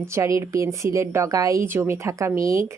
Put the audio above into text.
চারের পেন্সিলের ডগায় জমে থাকা মেঘ।